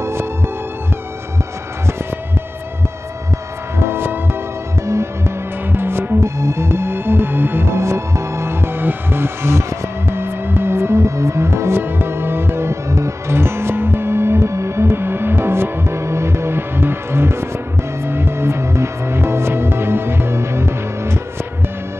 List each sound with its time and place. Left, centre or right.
0.0 s music: right
3.8 s music: right
5.7 s music: right